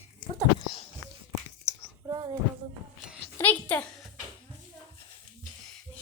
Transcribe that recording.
Burada mı? Burada değil oğlum. Nereye gitti?